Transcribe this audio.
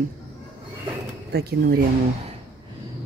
По кинориуму.